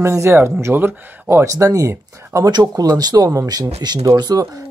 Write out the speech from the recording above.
Yardımcı olur. O açıdan iyi. Ama çok kullanışlı olmamış işin doğrusu.